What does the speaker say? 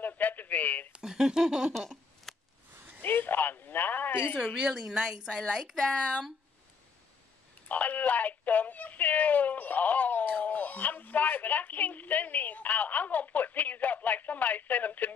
Look at the vid. These are nice. These are really nice. I like them. I like them too. Oh, I'm sorry, but I can't send these out. I'm going to put these up like somebody sent them to me.